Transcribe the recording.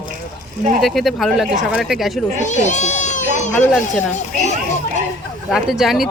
মুড়িটা খেতে ভালো লাগছে। সকালে একটা গ্যাসের ওষুধ খেয়েছি, ভালো লাগছে না। রাতের জার্নি।